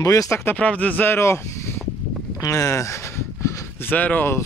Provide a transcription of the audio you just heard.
Bo jest tak naprawdę 0, 0.